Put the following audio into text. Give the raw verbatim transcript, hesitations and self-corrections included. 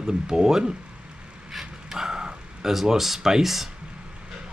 The board, there's a lot of space.